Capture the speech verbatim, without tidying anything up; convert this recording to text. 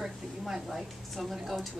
That you might like, so I'm gonna go to